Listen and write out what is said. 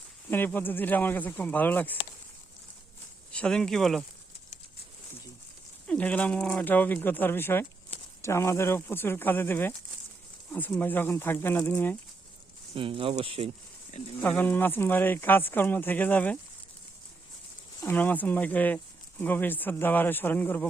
এই পদ্ধতিটা আমার কাছে খুব ভালো লাগছে। স্বাধীন কি বলো? এটা গেলাম, এটা অভিজ্ঞতার বিষয়, এটা আমাদেরও প্রচুর কাজে দেবে। মাসুম ভাই যখন থাকবে না দুনিয়ায়, অবশ্যই, তখন মাসুম ভাইয়ের এই কাজকর্ম থেকে যাবে। আমরা মাসুম ভাইকে গভীর শ্রদ্ধা বারে স্মরণ করব।